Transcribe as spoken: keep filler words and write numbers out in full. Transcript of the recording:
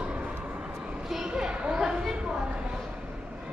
Çünkü olabilir bu arada.